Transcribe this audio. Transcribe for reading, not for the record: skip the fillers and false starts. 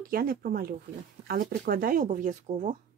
Я не промальовую, але прикладаю обов'язково.